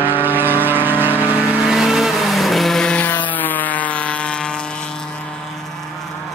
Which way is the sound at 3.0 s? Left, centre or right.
Left.